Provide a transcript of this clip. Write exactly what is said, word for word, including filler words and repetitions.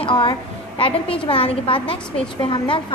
और title page बनाने के बाद नेक्स्ट पेज पे हमने।